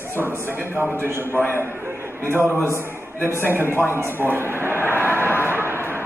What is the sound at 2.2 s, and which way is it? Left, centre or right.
A man's voice, right.